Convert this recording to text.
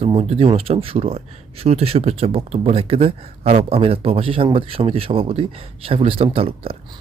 মধ্য দিয়ে অনুষ্ঠান শুরু হয়। শুরুতে শুভেচ্ছা বক্তব্য রেখে দেয় আরব আমিরাত প্রবাসী সাংবাদিক সমিতির সভাপতি সাইফুল ইসলাম তালুকদার।